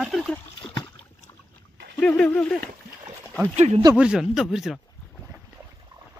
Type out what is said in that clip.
அப்படியே அப்படியே அப்படியே அப்படியே. அச்சோ, எந்த போயிருச்சுடா, இந்த போயிருச்சுடா.